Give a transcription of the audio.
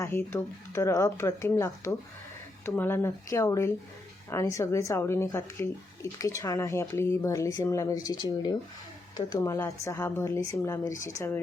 आहे तो तर अप्रतिम लागतो. तुम्हाला नक्की आवडेल आणि सगळेच आवडीने खातील, इतके छान आहे आपली ही भरली सिमला मिरचीची व्हिडिओ. तर तुम्हाला आजचा हा भरली सिमला मिरचीचा व्हिडिओ.